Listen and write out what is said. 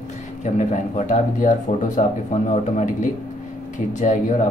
कि हमने फ़ैन को हटा भी दिया और फ़ोटोज़ आपके फ़ोन में ऑटोमेटिकली खिंच जाएगी और आप।